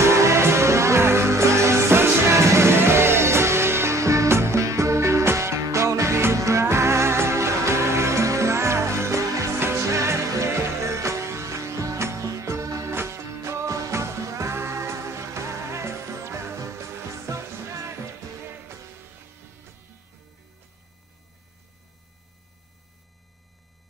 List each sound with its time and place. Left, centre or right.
0.0 s music: right